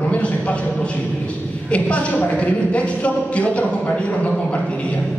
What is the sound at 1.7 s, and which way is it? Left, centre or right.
Speech, left.